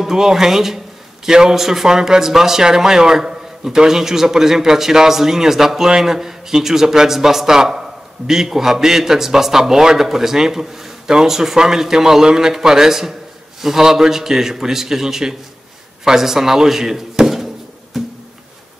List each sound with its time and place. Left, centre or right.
0.0 s speech: centre
17.9 s music: centre